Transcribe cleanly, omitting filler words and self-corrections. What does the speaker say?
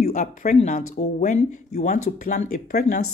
You are pregnant or when you want to plan a pregnancy.